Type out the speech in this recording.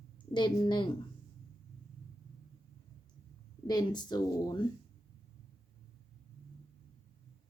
เด่น1เด่น0